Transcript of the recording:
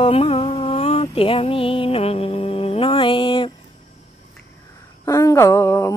Mò tia mi nung nói. Ngô.